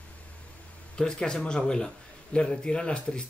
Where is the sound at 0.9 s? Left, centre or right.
Centre.